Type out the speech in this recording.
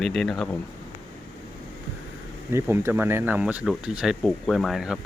นิดๆนะครับผม นี้ผมจะมาแนะนำวัสดุที่ใช้ปลูกกล้วยไม้นะครับ